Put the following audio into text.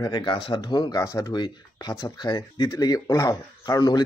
গা চা ধুওঁ, গা চা ধুই ভাত চাত খাই ডিউটিলৈকে ওলাওঁ, কাৰণ নহ'লে।